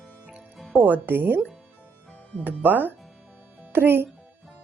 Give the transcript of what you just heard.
Один, два, три.